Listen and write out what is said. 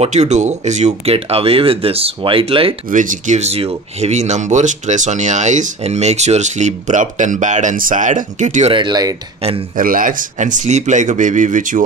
What you do is you get away with this white light, which gives you heavy numbers, stress on your eyes, and makes your sleep abrupt and bad and sad. Get your red light and relax and sleep like a baby, which you